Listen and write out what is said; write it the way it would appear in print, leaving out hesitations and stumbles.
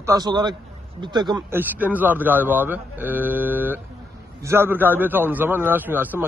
Olarak bir takım eksikleriniz vardı galiba abi. Güzel bir galibiyet aldığınız zaman neler söylersin?